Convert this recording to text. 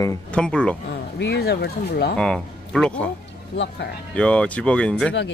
텀블러. Reusable 텀블러. Blocker. Blocker. 야, 지버겐인데? 지버겐.